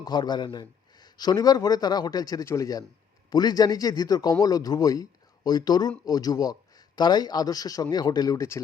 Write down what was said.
ঘর ভাড়া নেন। শনিবার ভোরে তারা হোটেল ছেড়ে চলে যান। পুলিশ জানিয়েছে, ধৃত কমল ও ধ্রুবই ওই তরুণ ও যুবক, তারাই আদর্শের সঙ্গে হোটেলে উঠেছিলেন।